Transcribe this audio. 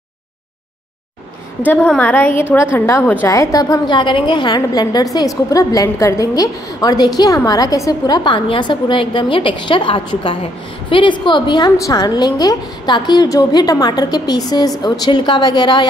जब हमारा ये थोड़ा ठंडा हो जाए तब हम क्या करेंगे, हैंड ब्लेंडर से इसको पूरा ब्लेंड कर देंगे। और देखिए हमारा कैसे पूरा पानिया सा पूरा एकदम ये टेक्सचर आ चुका है। फिर इसको अभी हम छान लेंगे ताकि जो भी टमाटर के पीसेस, छिलका वगैरह।